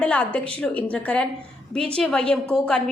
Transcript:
మండల అధ్యక్షులు ఇంద్రకరణ్, బీజేవైఎం కో.